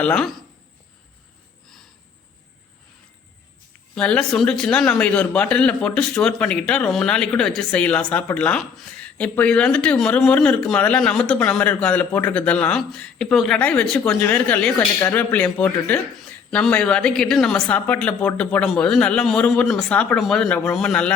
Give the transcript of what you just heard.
நல்லா சுண்டுச்சுன்னா நம்ம இது ஒரு பாட்டிலில் போட்டு ஸ்டோர் பண்ணிக்கிட்டால் ரொம்ப நாளைக்கு கூட வச்சு செய்யலாம், சாப்பிடலாம். இப்போ இது வந்துட்டு மொறு மொறுன்னு இருக்கும், அதெல்லாம் நமத்து பண்ண மாதிரி இருக்கும் அதில் போட்டிருக்கிறதெல்லாம். இப்போ கடாய் வச்சு கொஞ்சம் வேர்க்கடலையும் கொஞ்சம் கருவேப்பிலையும் போட்டுட்டு நம்ம இது வதக்கிட்டு நம்ம சாப்பாட்டில் போட்டு போடும்போது நல்லா மொறு மொறு நம்ம சாப்பிடும்போது ரொம்ப நல்லா.